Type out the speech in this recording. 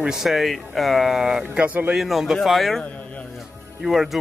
We say gasoline on the fire. You are doing.